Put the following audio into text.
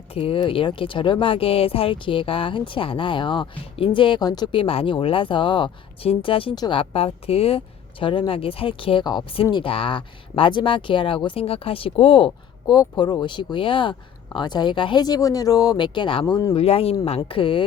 이렇게 저렴하게 살 기회가 흔치 않아요. 이제 건축비 많이 올라서 진짜 신축 아파트 저렴하게 살 기회가 없습니다. 마지막 기회라고 생각하시고 꼭 보러 오시고요. 저희가 해지분으로 몇 개 남은 물량인 만큼.